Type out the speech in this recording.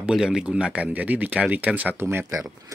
Kabel yang digunakan, jadi dikalikan 1 meter.